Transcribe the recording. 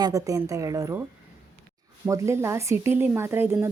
ಆಗುತ್ತೆ ಅಂತ ಹೇಳೋರು. ಮೊದಲೆಲ್ಲ ಸಿಟಿಲಿ ಮಾತ್ರ ಇದನ್ನು.